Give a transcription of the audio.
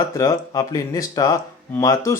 मात्र आपली निष्ठा मातोश्री.